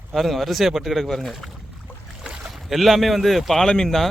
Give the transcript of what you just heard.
பாருங்க, வரிசையாக பட்டு கிடக்கு பாருங்க. எல்லாமே வந்து பாலை மீன் தான்.